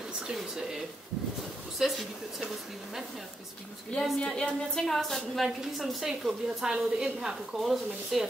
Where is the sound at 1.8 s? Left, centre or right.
Centre.